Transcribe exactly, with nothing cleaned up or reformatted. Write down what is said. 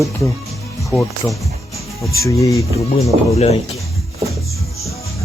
Фото оцієї труби направляйки.